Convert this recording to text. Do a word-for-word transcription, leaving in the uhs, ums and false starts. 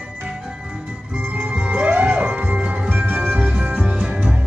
(no speech)